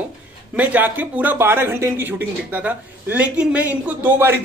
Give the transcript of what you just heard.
मैं जाके पूरा 12 घंटे इनकी शूटिंग देखता था, लेकिन मैं इनको दो बार ही।